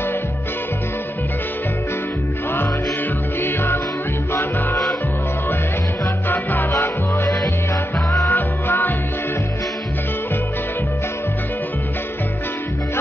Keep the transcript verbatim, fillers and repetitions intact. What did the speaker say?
Maliu ki au i manako e ka tatala koe ia tāua e.